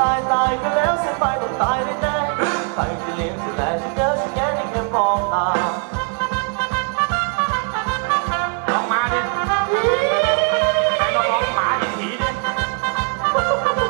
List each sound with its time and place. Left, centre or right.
0.0 s music: centre